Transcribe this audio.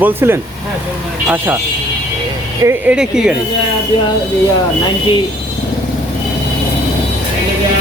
বলছিলেন? হ্যাঁ। আচ্ছা, এটা কি গাড়ি? 90।